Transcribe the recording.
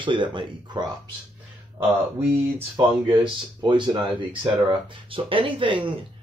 That might eat crops. Weeds, fungus, poison ivy, etc. So anything